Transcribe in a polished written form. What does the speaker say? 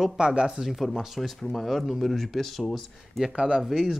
Propagar essas informações para o maior número de pessoas e é cada vez